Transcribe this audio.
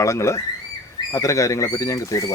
വളങ്ങൾ, അത്തരം കാര്യങ്ങളെപ്പറ്റി ഞാൻ കൃത്യമായിട്ട്.